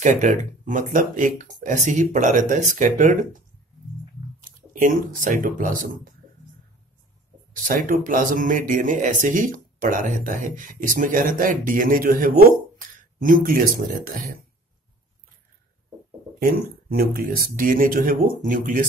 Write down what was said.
Scattered मतलब एक ऐसे ही पड़ा रहता है, scattered in cytoplasm. Cytoplasm में डीएनए ऐसे ही पड़ा रहता है। इसमें क्या रहता है, डीएनए जो है वो न्यूक्लियस में रहता है, in nucleus. DNA जो है वो न्यूक्लियस।